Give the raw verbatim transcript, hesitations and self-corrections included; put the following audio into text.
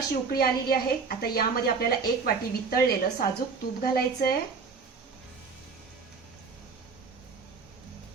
अशी उकळी आलेली आहे. आता यामध्ये आपल्याला एक वाटी वितळलेलं साजूक तूप घालायचंय.